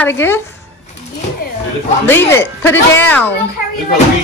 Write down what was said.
Got a gift? Yeah. Leave it. Put it down.